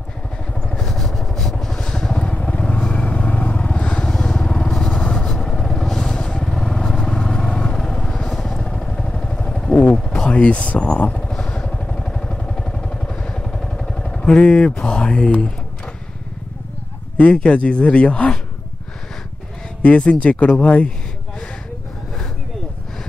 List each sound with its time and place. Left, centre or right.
0.7 s vehicle: centre
17.2 s speech: centre
19.8 s speech: centre